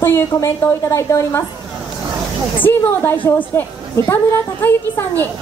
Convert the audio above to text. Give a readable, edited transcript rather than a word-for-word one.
というコメントをいただいております。チームを代表して三田村孝之さんに。